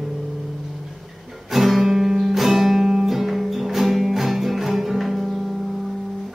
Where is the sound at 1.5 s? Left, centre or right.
Centre.